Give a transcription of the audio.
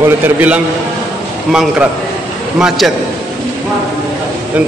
Boleh terbilang mangkrak, macet. Dan